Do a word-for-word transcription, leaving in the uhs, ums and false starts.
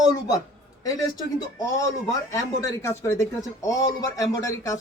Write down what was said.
All over এই ড্রেসটা কিন্তু all over embroidery কাজ করে, দেখতে পাচ্ছেন all over embroidery কাজ।